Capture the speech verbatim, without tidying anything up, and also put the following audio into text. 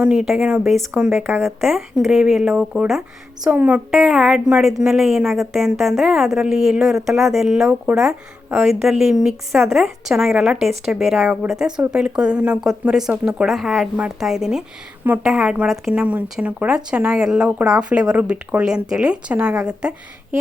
ನೀಟಾಗಿ ನಾವು ಬೇಯಿಸ್ಕೊಬೇಕಾಗತ್ತೆ ಗ್ರೇವಿ ಎಲ್ಲವೂ ಕೂಡ. ಸೊ ಮೊಟ್ಟೆ ಆ್ಯಡ್ ಮಾಡಿದ ಮೇಲೆ ಏನಾಗುತ್ತೆ ಅಂತಂದರೆ, ಅದರಲ್ಲಿ ಎಲ್ಲೋ ಇರುತ್ತಲ್ಲ, ಅದೆಲ್ಲವೂ ಕೂಡ ಇದರಲ್ಲಿ ಮಿಕ್ಸ್ ಆದರೆ ಚೆನ್ನಾಗಿರಲ್ಲ, ಟೇಸ್ಟೇ ಬೇರೆ ಆಗೋಗ್ಬಿಡುತ್ತೆ. ಸ್ವಲ್ಪ ಇಲ್ಲಿ ಕೊ ನಾವು ಕೊತ್ತಂಬರಿ ಸೊಪ್ಪನ್ನು ಕೂಡ ಆ್ಯಡ್ ಮಾಡ್ತಾಯಿದ್ದೀನಿ. ಮೊಟ್ಟೆ ಆ್ಯಡ್ ಮಾಡೋದಕ್ಕಿಂತ ಮುಂಚೆನೂ ಕೂಡ ಚೆನ್ನಾಗಿ ಎಲ್ಲವೂ ಕೂಡ ಆ ಫ್ಲೇವರು ಬಿಟ್ಕೊಳ್ಳಿ ಅಂತೇಳಿ ಚೆನ್ನಾಗಾಗುತ್ತೆ.